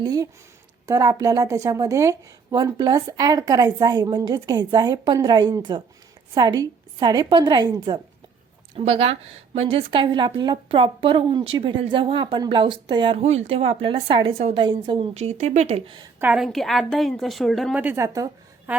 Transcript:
तर आपल्याला त्याच्यामध्ये 1 प्लस ॲड करायचं आहे, म्हणजेच घ्यायचं आहे 15 इंच, 15.5 इंच. बघा, म्हणजेच काय होईल, आपल्याला प्रॉपर उंची भेटेल. जेव्हा आपण ब्लाऊज तयार होईल तेव्हा आपल्याला 14.5 इंच उंची इथे भेटेल, कारण की अर्धा इंच शोल्डरमध्ये जातं.